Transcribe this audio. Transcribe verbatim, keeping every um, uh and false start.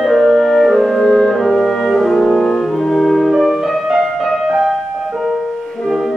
(no speech)